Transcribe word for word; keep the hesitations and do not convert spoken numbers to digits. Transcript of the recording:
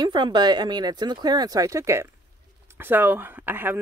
From, but I mean, it's in the clearance, so I took it. So I have